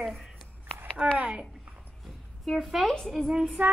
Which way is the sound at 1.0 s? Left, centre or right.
Right.